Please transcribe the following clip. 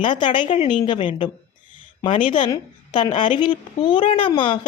தடைகள் நீங்க வேண்டும். மனிதன் தன் அறிவில் பூரணமாக.